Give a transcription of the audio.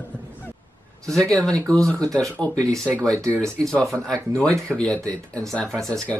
So seker een van die coolste goeters op hierdie Segway toer is iets waarvan ek nooit geweet het in San Francisco.